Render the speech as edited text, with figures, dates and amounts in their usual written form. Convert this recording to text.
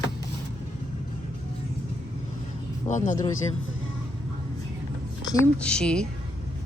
Ладно, друзі. Кімчі.